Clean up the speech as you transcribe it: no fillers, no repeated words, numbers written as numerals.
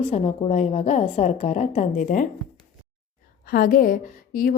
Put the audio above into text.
ರೂಲ್ಸನ್ನು ಕೂಡ ಇವಾಗ ಸರ್ಕಾರ ತಂದಿದೆ. ಹಾಗೆ ಈ.